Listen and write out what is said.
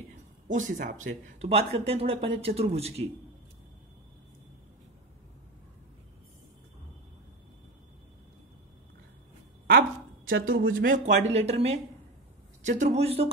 उस हिसाब से। तो बात करते हैं थोड़ा पहले चतुर्भुज की। अब चतुर्भुज में क्वाड्रिलेटर में चतुर्भुज तो।